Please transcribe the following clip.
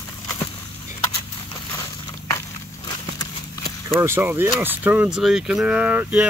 Of course, all the acetone's leaking out. Yeah,